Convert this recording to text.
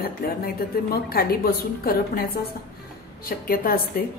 घातल्यावर, नाहीतर ते मग खाली बसून करपण्याचा शक्यता असते.